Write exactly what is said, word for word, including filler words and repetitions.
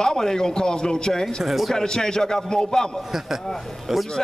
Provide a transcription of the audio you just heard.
Obama ain't gonna cause no change. What kind of change y'all got from Obama? What'd you say?